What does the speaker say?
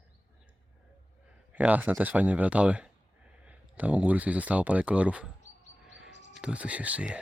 Jasne, też fajnie wylatały. Tam u góry coś zostało, parę kolorów. Tu coś jeszcze jest.